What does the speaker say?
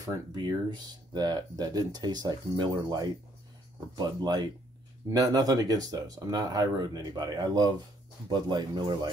Different beers that didn't taste like Miller Lite or Bud Light. No, nothing against those. I'm not high roading anybody. I love Bud Light and Miller Lite.